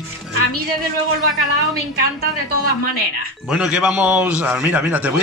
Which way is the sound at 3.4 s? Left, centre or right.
Centre.